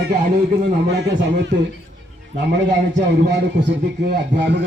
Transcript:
ആലോചിക്കുന്ന നമ്മളൊക്കെ സമയത്ത് നമ്മൾ കാണിച്ച ഒരുപാട് കുസൃതിക്ക് അധ്യാപകർ.